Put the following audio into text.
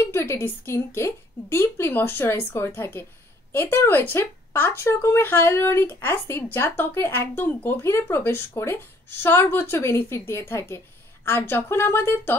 Hydrated স্কিনকে deeply moisturise করে থাকে। এতে রয়েছে 5 রকমের হায়ালুরোনিক অ্যাসিড, যা ত্বকের একদম গভীরে প্রবেশ করে সর্বোচ্চ বেনিফিট দিয়ে থাকে। আর যখন আমাদের ত্বক